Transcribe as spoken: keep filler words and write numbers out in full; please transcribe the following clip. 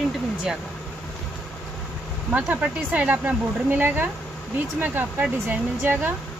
Print मिल जाएगा। माथा पट्टी साइड अपना बॉर्डर मिलेगा, बीच में का आपका डिजाइन मिल जाएगा।